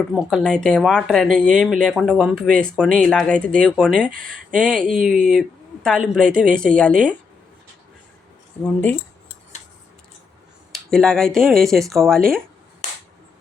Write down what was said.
ముక్కలను అయితే వాటర్ అనేది ఏమి లేకుండా వంపి వేసుకొని ఇలాగైతే దేవుకొని ఈ తాలింపులు అయితే వేసేయాలి. ఇదిగోండి, ఇలాగైతే వేసేసుకోవాలి.